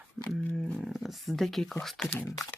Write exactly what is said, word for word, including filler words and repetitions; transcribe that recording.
з декількох сторін.